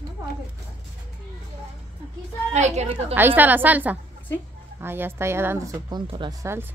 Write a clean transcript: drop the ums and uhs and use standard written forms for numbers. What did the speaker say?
Ay, qué rico. Ahí está la salsa. Sí. Ah, ya está ya dando su punto la salsa.